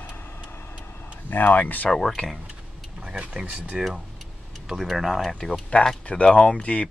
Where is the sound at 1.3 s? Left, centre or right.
Left.